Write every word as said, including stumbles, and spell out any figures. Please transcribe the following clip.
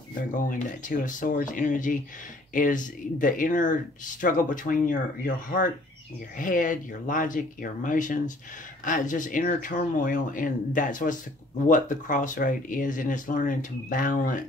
They're going. That Two of Swords energy is the inner struggle between your, your heart, your head, your logic, your emotions, uh, just inner turmoil. And that's what's the, what the crossroad is. And it's learning to balance.